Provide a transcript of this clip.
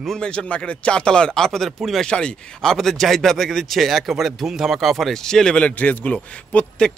নূর mansion মার্কেটের চারতলার আপনাদের পূর্ণিমার শাড়ি আপনাদের জাহিদ ভাই আপনাকে দিচ্ছে একেবারে ধুমধামাকা অফারে সে লেভেলের ড্রেসগুলো। প্রত্যেকটা।